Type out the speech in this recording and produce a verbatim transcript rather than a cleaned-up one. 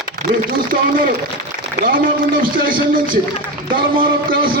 మీరు చూస్తా ఉన్నారు, రామగుండం స్టేషన్ నుంచి ధర్మారం క్రాస్.